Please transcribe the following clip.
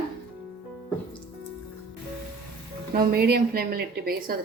ನಾವು ಮೀಡಿಯಮ್ ಫ್ಲೇಮಲ್ಲಿ ಇಟ್ಟು ಬೇಯಿಸೋದ್ರಿಂದ.